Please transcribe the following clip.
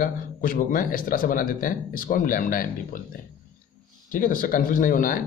कुछ बुक में इस तरह से बना देते हैं, इसको हम लैम्डा एम भी बोलते हैं, ठीक है। तो इससे कंफ्यूज नहीं होना है।